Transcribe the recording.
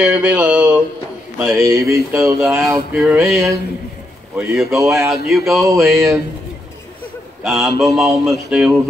Below, maybe so the house you're in, where you go out and you go in. Time but moment steals.